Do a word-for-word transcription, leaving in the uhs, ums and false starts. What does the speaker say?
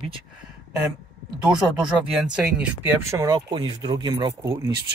Dużo, dużo więcej niż w pierwszym roku, niż w drugim roku, niż w